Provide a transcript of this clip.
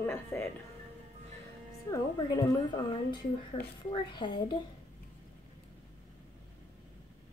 Method. So we're going to move on to her forehead.